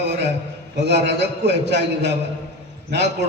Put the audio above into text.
ಅವರ ಪಗಾರ ಅದಕ್ಕೂ ಹೆಚ್ಚಾಗಿದ್ದಾವೆ. ನಾ.